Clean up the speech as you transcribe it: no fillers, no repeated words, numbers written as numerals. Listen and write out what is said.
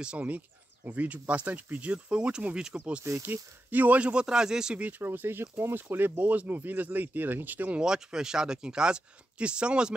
O link, um vídeo bastante pedido, foi o último vídeo que eu postei aqui. E hoje eu vou trazer esse vídeo para vocês de como escolher boas novilhas leiteiras. A gente tem um lote fechado aqui em casa, que são as